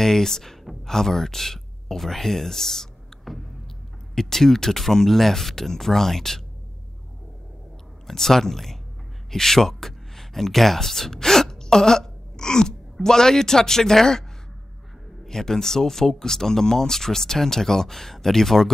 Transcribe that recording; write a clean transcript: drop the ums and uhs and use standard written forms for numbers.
Face hovered over his. It tilted from left and right. And suddenly, he shook and gasped. What are you touching there? He had been so focused on the monstrous tentacle that he forgot.